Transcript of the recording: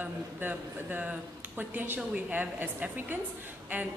The potential we have as Africans and